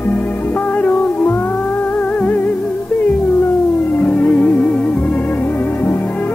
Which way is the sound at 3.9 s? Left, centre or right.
Centre.